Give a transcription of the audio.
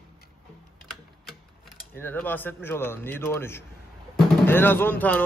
Yine de bahsetmiş olalım. Nido 13. En az 10 tane.